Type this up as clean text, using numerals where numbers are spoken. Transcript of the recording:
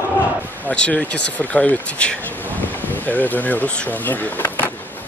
Maçı 2-0 kaybettik. Eve dönüyoruz şu anda.